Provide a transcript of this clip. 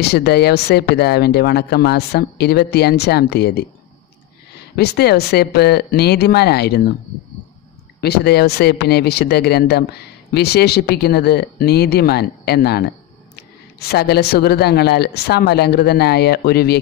വിശുദ്ധ യൗസേപ്പ് പിതാവിന്റെ വണക്കമാസം 25-ാം തീയതി. വിശുദ്ധ യൗസേപ്പ് നീതിമാനായിരുന്നു. വിശുദ്ധ യൗസേപ്പിനെ വിശുദ്ധ ഗ്രന്ഥം വിശേഷിപ്പിക്കുന്നത് നീതിമാൻ എന്നാണ്. സകല സുഹൃതങ്ങളാൽ സമലങ്കൃതനായ ഒരു